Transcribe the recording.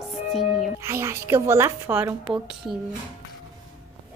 Ai, acho que eu vou lá fora um pouquinho.